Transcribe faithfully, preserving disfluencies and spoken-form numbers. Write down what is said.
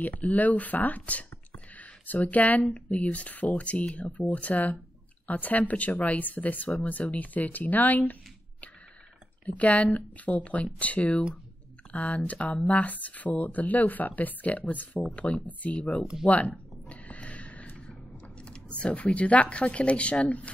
Low fat. So again, we used forty of water. Our temperature rise for this one was only thirty-nine. Again, four point two, and our mass for the low fat biscuit was four point zero one. So if we do that calculation,